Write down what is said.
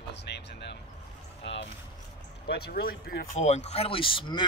People's names in them. But it's a really beautiful, incredibly smooth.